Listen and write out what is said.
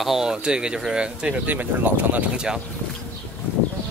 然后这个就是这边就是老城的城墙。